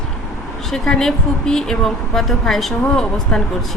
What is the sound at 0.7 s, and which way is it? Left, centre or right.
Speech, centre.